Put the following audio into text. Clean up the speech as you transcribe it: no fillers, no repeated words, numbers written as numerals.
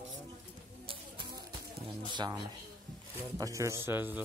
Nizami. Bax görürsünüz.